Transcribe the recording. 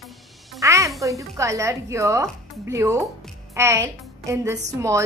I am going to color here blue and in the small